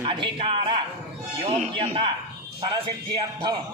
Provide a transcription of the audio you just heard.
అధికార యోగ్యత ఫలసిద్ధ్యర్థం.